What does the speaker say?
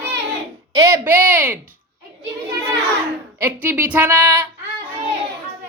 এ bed, একটি বিছানা।